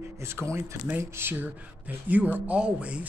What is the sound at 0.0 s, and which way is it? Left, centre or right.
Speech, right.